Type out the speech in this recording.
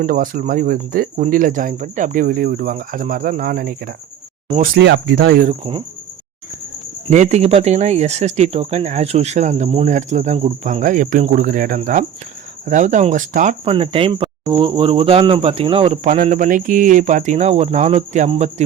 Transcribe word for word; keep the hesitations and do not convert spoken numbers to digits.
வாசல் மாதிரி வந்து உண்டியில் ஜாயின் பண்ணிட்டு அப்படியே வெளியே விடுவாங்க. அது மாதிரி தான் நான் நினைக்கிறேன். மோஸ்ட்லி அப்படி தான் இருக்கும். நேற்றுக்கு பார்த்தீங்கன்னா SST token as usual அந்த மூணு இடத்துல தான் கொடுப்பாங்க. எப்பயும் கொடுக்குற இடம் தான். அதாவது அவங்க ஸ்டார்ட் பண்ண டைம், ஒரு உதாரணம் பார்த்தீங்கன்னா, ஒரு பன்னெண்டு மணிக்கு பார்த்தீங்கன்னா ஒரு நானூற்றி ஐம்பத்தி.